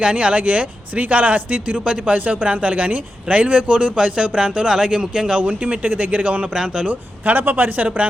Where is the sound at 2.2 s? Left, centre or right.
Right.